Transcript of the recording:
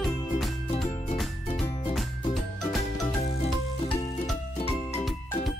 (no speech)